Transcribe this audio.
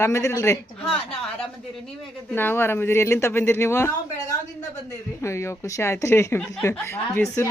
ಆರಾಮಿದಿರಲ್ರಿ? ಹಾ, ನಾವ್ ಆರಾಮದೀರಿ. ನೀವ್ ಹೇಗದೀರಿ? ನಾವು ಆರಾಮಿದ್ದೀರಿ. ಎಲ್ಲಿಂದ ಬಂದಿರಿ ನೀವು? ನಾವು ಬೆಳಗಾವದಿಂದ ಬಂದೇವ್ರಿ. ಅಯ್ಯೋ, ಖುಷಿ ಆಯ್ತು ರೀ. ಬಿಸಿಲು.